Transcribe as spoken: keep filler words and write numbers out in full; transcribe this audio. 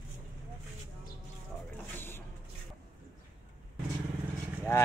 Orange. Yan.